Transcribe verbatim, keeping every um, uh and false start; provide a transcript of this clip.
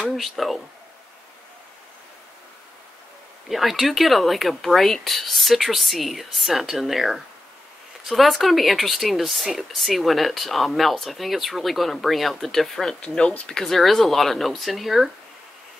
Orange though. Yeah, I do get a like a bright citrusy scent in there. So that's gonna be interesting to see, see when it uh, melts. I think it's really gonna bring out the different notes because there is a lot of notes in here.